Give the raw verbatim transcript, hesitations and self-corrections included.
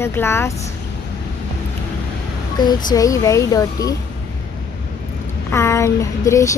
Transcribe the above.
The glass, because it's very very dirty. And Drish.